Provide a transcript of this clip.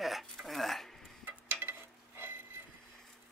Yeah, look at that.